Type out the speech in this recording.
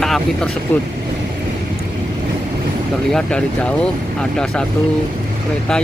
Api tersebut. Terlihat dari jauh ada satu kereta.